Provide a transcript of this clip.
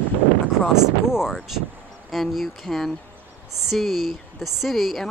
across the gorge, and you can see the city and